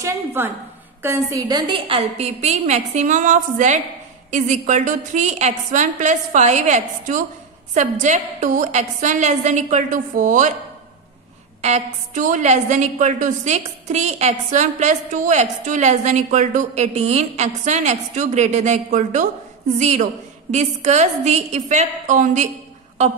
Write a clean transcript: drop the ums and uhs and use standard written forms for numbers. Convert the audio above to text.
1. Consider the LPP maximum of Z is equal to 3x1 plus 5x2 subject to x1 less than equal to 4, x2 less than equal to 6, 3x1 plus 2x2 less than equal to 18, x1 x2 greater than equal to 0. Discuss the effect on the